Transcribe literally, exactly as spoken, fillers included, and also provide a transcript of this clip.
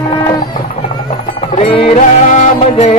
Shriram Jai.